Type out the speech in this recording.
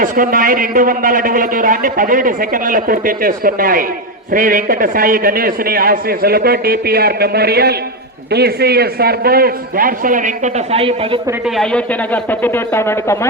చేసుకున్నాయి. 200 అడుగుల దూరాన్ని 17 సెకండ్లలో పూర్తి చేసుకున్నాయి. శ్రీ వెంకట సాయి గణేశుని ఆశీస్సులతో DPR memorial DCSR bulls Garsala Venkata Sai Bhagat Reddy Ayodhya Nagar Proddatur town.